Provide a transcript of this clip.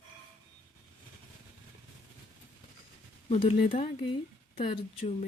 ಮೊದಲನೇದಾಗಿ ತರ್ಜುಮೆ.